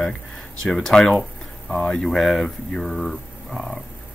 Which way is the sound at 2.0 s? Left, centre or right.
Centre.